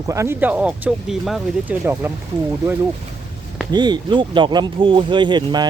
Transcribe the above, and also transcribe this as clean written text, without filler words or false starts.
อันนี้ดอกโชคดีมากเลยได้เจอดอกลำพูด้วยลูก นี่ลูกดอกลำพูเคยเห็นไหม